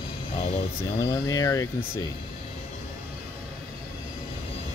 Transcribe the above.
Although it's the only one in the area you can see.